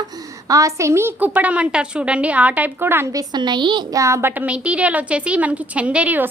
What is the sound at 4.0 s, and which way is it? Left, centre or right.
Speech, right.